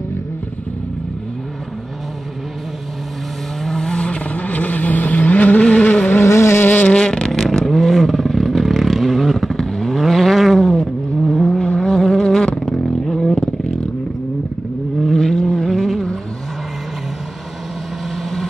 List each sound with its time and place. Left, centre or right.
3.6 s vehicle: centre; by 5.9 s left
6.2 s vehicle: left
6.9 s vehicle: centre
11.5 s vehicle: centre
15.0 s vehicle: centre